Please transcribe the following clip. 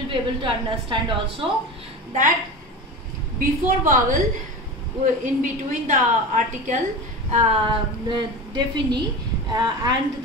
Be able to understand also that before vowel, in between the article défini and.